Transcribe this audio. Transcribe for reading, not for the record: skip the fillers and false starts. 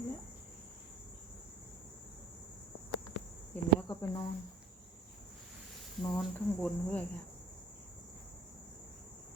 อิ่มแล้วก็ไปนอน นอนข้างบนด้วยค่ะ